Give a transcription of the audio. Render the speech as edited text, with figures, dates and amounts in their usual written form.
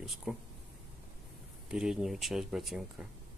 Переднюю часть ботинка.